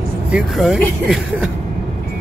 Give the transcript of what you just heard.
You crying?